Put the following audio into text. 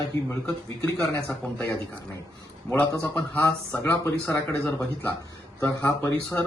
ही मिळकत विक्री करण्याचा कोणताही अधिकार नाही. मुळातच आपण हा सगळा परिसराकडे जर बघितला तर हा परिसर.